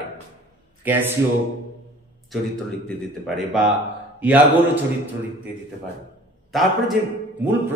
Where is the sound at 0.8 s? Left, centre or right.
Centre.